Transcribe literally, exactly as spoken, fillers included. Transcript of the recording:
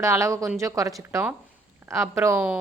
அளவு கொஞ்சம் குறைச்சிக்கிட்டோம். அப்புறம்.